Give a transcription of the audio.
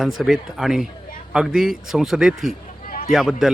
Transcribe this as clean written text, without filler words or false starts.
विधानसभेत आणि अगदी संसदेतही याबद्दल.